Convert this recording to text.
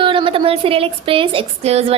நம்ம Tamil serial express exclusive.